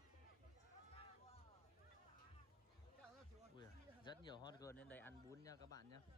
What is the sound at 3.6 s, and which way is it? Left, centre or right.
Speech, centre.